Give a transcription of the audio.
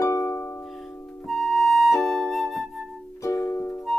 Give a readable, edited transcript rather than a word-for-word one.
(no speech)